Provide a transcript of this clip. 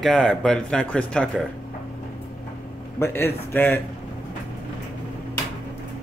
Guy, but it's not Chris Tucker. But it's that.